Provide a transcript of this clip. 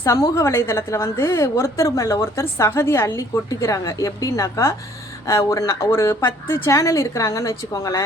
சமூக வலைதளத்தில் வந்து ஒருத்தர் மேலே ஒருத்தர் சகதி அள்ளி கொட்டிக்கிறாங்க. எப்படின்னாக்கா, ஒரு 10 சேனல் இருக்கிறாங்கன்னு வச்சுக்கோங்களேன்.